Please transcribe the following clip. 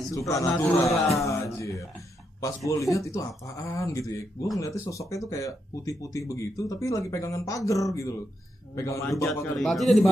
Supranatural anjir. Pas gue lihat itu apaan gitu ya, gue ngeliatnya sosoknya tuh kayak putih-putih begitu, tapi lagi pegangan pagar gitu loh. Pegangan gerbang pagar. Berarti dia di